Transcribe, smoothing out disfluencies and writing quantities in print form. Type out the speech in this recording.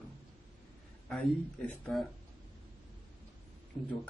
Ahí está. Yo.